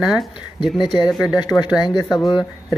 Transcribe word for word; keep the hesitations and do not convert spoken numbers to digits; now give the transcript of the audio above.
है। जितने चेहरे पे डस्ट वस्ट रहेंगे सब।